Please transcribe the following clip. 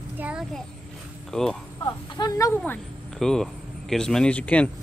Yeah, look it. Cool. Oh, I found another one. Cool. Get as many as you can.